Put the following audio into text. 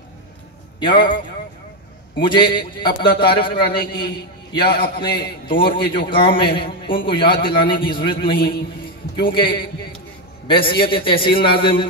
यहाँ मुझे अपना तारुफ कराने की या अपने दौर के जो काम हैं उनको याद दिलाने की ज़रूरत नहीं, क्योंकि बहैसियत तहसील नाज़िम।